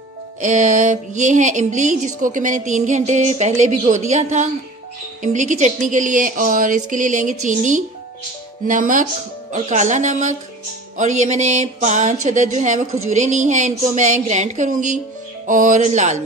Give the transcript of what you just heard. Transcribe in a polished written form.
ये है इमली, जिसको कि मैंने 3 घंटे पहले भिगो दिया था इमली की चटनी के लिए। और इसके लिए लेंगे चीनी, नमक और काला नमक। और ये मैंने 5 अदद जो है वो खजूरें ली हैं, इनको मैं ग्राइंड करूँगी। और लाल।